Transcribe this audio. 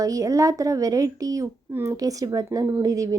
ಎಲ್ಲ ಥರ ವೆರೈಟಿ ಕೇಸರಿ ಬಾತನ್ನ ನೋಡಿದ್ದೀವಿ.